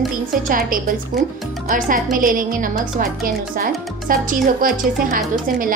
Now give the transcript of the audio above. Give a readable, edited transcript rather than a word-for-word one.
3 से 4 टेबलस्पून और साथ में ले लेंगे नमक स्वाद के अनुसार। सब चीज़ों को अच्छे से हाथों से मिला।